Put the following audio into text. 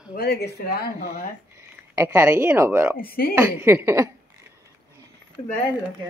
Guarda che strano, eh. È carino però. Eh sì. Che bello che